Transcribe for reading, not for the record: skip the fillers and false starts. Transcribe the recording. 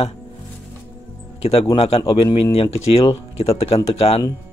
Kita gunakan oben min yang kecil, kita tekan-tekan.